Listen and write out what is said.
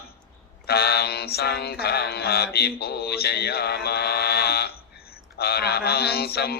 Taṃ saṅghaṃ abhipūjayāma. Arahaṃ